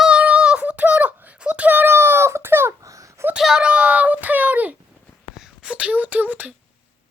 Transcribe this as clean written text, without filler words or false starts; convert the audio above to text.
후퇴하라, 후퇴하라, 후퇴하라, 후퇴하라, 후퇴하래. 후퇴, 후퇴, 후퇴.